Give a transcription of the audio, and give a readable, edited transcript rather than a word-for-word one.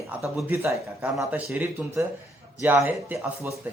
आता बुद्धीचा ऐका, कारण आता शरीर तुमचं जे आहे ते अस्वस्थ आहे.